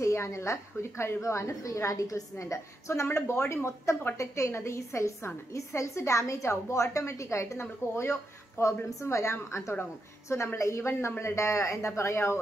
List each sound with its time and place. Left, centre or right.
0.0 s a woman's voice: left